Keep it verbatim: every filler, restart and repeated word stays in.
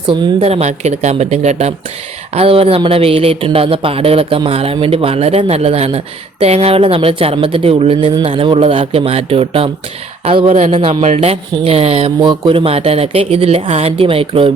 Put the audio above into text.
സുന്ദരമാക്കിയെടുക്കാൻ പറ്റും കേട്ടോ. അതുപോലെ നമ്മുടെ വെയിലേറ്റുണ്ടാകുന്ന പാടുകളൊക്കെ മാറാൻ വേണ്ടി വളരെ നല്ലതാണ്. തേങ്ങാവെള്ളം നമ്മുടെ ചർമ്മത്തിൻ്റെ ഉള്ളിൽ നിന്ന് നനവുള്ളതാക്കി മാറ്റും കേട്ടോ. അതുപോലെ തന്നെ നമ്മളുടെ മുഖക്കുരു മാറ്റാനൊക്കെ ഇതിൽ ആൻറ്റി മൈക്രോബിയൽ.